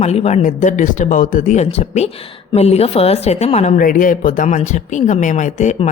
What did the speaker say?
మళ్ళీ వాడి నిద్ర డిస్టర్బ్ అవుతుంది అని చెప్పి మెల్లిగా ఫస్ట్ అయితే మనం రెడీ అయిపోదాం అని చెప్పి ఇంకా మేమైతే.